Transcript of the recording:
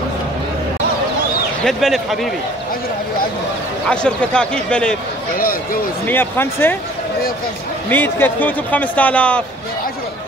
قد بلف حبيبي؟ 10 حبيبي 10. 10 كتاكيت بلف. 100 ب5؟ 100 ب5. 100 كتكوت ب 5000. 10.